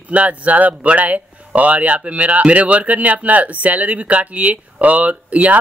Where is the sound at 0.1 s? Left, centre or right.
Right.